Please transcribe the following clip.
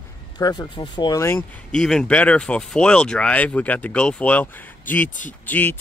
Perfect for foiling, even better for foil drive. We got the GoFoil GT